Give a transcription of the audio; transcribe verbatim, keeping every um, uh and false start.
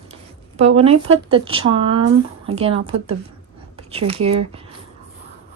But when I put the charm, again, I'll put the picture here.